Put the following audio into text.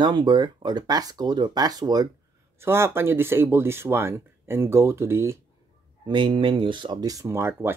Number or the passcode or password. So how can you disable this one and go to the main menus of the smartwatch?